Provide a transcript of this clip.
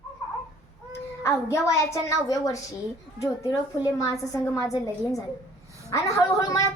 अवघ्या वयाच्या 9व्या वर्षी ज्योतिराव फुले माणसासंग माझं लगीन झालं आणि हळूहळू मला.